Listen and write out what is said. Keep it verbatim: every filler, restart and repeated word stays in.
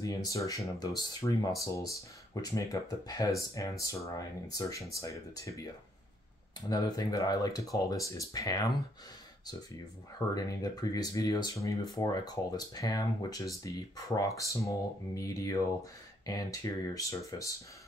The insertion of those three muscles, which make up the pes anserine insertion site of the tibia. Another thing that I like to call this is P A M. So if you've heard any of the previous videos from me before, I call this P A M, which is the proximal medial anterior surface.